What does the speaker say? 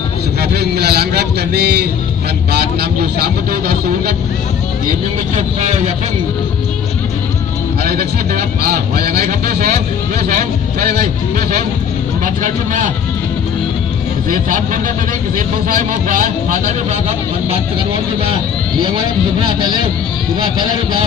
สุภาพเพิ่งเวลาหลังครับตอนนี้มันบาทนำอยู่3-0ครับ เกมยังไม่จบก็อย่าเพิ่ง อะไรทั้งสิ้นนะครับมายังไงครับเบอร์สองเบอร์สองมายังไงเบอร์สองบัตรกันขึ้นมา เกษตร3คนครับตอนนี้เกษตรมองซ้ายมองขวาผ่านได้หรือเปล่าครับมันบาดสกัดบอลขึ้นมาเลี้ยงไว้15ไปเร็ว15ไปได้หรือเปล่า